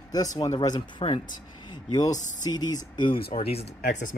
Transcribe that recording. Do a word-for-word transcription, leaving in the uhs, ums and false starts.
This one, the resin print, you'll see these ooze or these excess